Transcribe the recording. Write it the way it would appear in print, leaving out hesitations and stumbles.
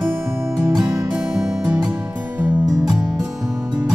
(no speech)